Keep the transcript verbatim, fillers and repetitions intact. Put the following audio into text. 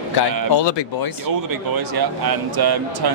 Um, Okay, all the big boys. Yeah, all the big boys, yeah. And um, turns